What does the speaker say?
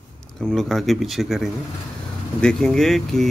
हम लोग आगे पीछे करेंगे, देखेंगे कि।